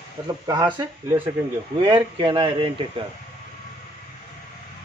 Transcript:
मतलब कहाँ से ले सकेंगे। Where can I rent a car?